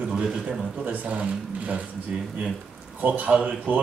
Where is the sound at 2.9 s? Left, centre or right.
Right.